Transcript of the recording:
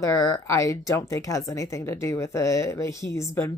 I don't think has anything to do with it, but he's been